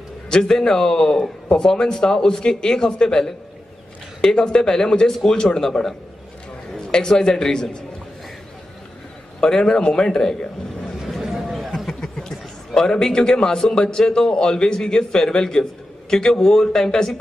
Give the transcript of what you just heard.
जिस दिन परफॉर्मेंस था उसके एक हफ्ते पहले मुझे स्कूल छोड़ना पड़ा, XYZ reason. और यार मेरा मोमेंट रह गया। और अभी क्योंकि मासूम बच्चे तो always we give farewell gift, क्योंकि वो टाइम पे ऐसी।